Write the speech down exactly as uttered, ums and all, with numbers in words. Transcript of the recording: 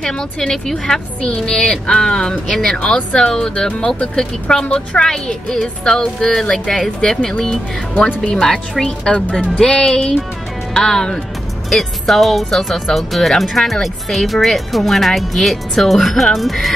Hamilton, if you have seen it. Um, and then also the mocha cookie crumble, try it. It is so good. Like, that is definitely going to be my treat of the day. Um, it's so, so, so, so good. I'm trying to like savor it for when I get to um,